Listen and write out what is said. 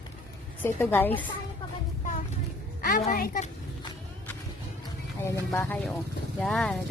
So ito guys. Ayan. Ayan yung bahay oh. Yan.